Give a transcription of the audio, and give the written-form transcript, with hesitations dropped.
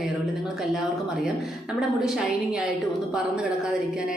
Hair oil നിങ്ങൾക്ക് എല്ലാവർക്കും അറിയാം. നമ്മുടെ മുടി ഷൈനിങ് ആയിട്ട് ഒന്ന് പറന്ന് കിടക്കാതിരിക്കാനായിട്ട്.